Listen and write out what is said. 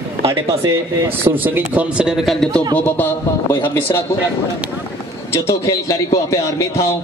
आड़े पासे सुर संगीन खन सेटर कान जतो गो बाबा बयहा मिश्रा को जतो खेल खिलाड़ी को आपे आर्मी थाव।